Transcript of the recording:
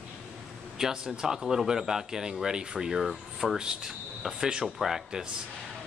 Justin, talk a little bit about getting ready for your first official practice.